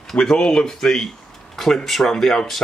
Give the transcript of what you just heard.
With all of the clips around the outside.